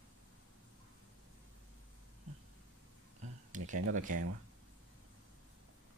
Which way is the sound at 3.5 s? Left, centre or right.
Right.